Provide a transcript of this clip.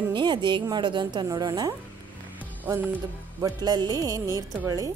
ಬನ್ನಿ ಅದು ಹೇಗೆ ಮಾಡೋದು ಅಂತ ನೋಡೋಣ. ಒಂದು ಬಟ್ಲಲ್ಲಿ ನೀರು ತಗೊಳ್ಳಿ.